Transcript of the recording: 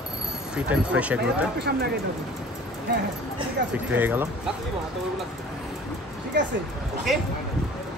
Fit and fresh এগুলোতে বিক্রি হয়ে গেল। ঠিক আছে।